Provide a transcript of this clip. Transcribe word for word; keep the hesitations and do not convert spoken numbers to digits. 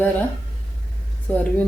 ಅದಾರ. ಸೊ ಅರ್ವಿ.